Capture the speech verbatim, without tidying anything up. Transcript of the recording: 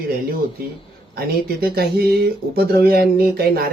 Rally होती आणि तिथे काही उपद्रव्यांनी काही नारे.